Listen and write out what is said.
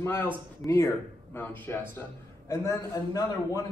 Miles near Mount Shasta, and then another 1.